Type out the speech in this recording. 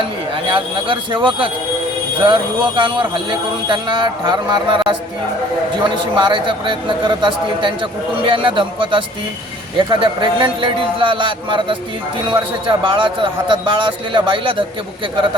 आणि आज नगरसेवकच जर युवकांवर हल्ले करून त्यांना ठार मारणार असतील, जीवानिशी मारायचा प्रयत्न करत असतील, त्यांच्या कुटुंबियांना धमकवत असतील, एखाद्या प्रेग्नंट लेडीजला लात मारत असतील, 3 वर्षाच्या बाळाचं हातात बाळा असलेल्या बाईला धक्केबुक्के करत.